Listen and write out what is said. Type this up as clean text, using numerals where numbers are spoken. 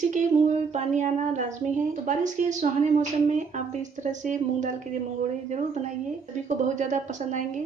किसी के मुंह में पानी आना लाजमी है। तो बारिश के सुहाने मौसम में आप भी इस तरह से मूंग दाल के लिए मंगोड़े जरूर बनाइए, सभी को बहुत ज़्यादा पसंद आएंगे।